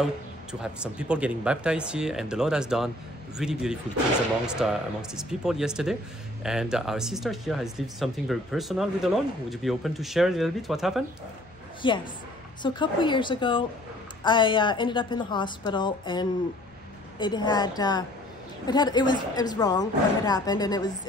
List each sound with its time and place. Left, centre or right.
0.0 s speech: centre
11.8 s a woman's voice: centre